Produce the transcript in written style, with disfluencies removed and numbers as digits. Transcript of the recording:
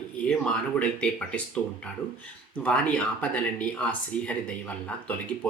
ఏ మానవుడైతే పఠిస్తూ ఉంటాడో వాని ఆపదలన్నీ ఆ శ్రీహరి దయ వల్ల తొలగిపోతాయి.